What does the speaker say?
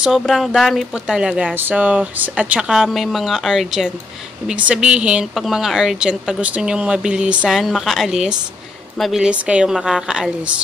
Sobrang dami po talaga. So, at saka may mga urgent. Ibig sabihin, pag mga urgent, pag gusto nyo mabilisan, makaalis, mabilis kayo makakaalis.